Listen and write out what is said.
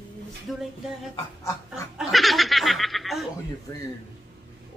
Do like that. Oh, you're weird.